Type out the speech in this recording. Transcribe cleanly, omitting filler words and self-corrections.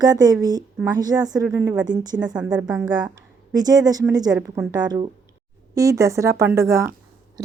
దుర్గాదేవి మహిషాసురుడిని వధించిన సందర్భంగా విజయదశమిని జరుపుకుంటారు. ఈ దసరా పండుగ.